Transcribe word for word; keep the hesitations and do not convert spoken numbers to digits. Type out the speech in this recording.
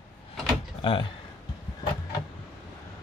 Uh,